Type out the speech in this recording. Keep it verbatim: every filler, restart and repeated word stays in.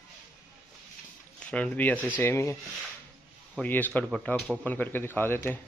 Front भी ऐसे same ही है। और ये इसका दुपट्टा आपको ओपन करके दिखा देते हैं।